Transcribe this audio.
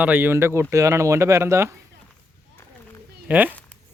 റയ്യുവിന്റെ കൂട്ടുകാരാണ്. മോന്റെ പേരെന്താ? ഏ?